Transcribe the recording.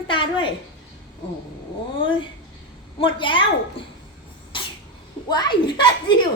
ตาด้วย โอ้ย หมดแล้ว ว้ายจิว